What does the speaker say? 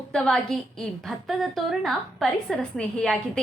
ಮುಕ್ತವಾಗಿ ಈ ಭತ್ತದ ತೋರಣ ಪರಿಸರ ಸ್ನೇಹಿಯಾಗಿದೆ.